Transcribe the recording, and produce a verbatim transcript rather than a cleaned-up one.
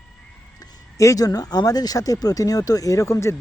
এই জন্য আমাদের সাথে প্রতিনিয়ত এরকম যে।